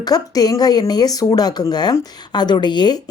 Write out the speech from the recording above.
Cup தேங்காய் எண்ணெயை சூடாக்குங்க. அதோடையே.